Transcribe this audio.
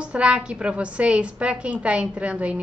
Mostrar aqui para vocês, para quem está entrando aí.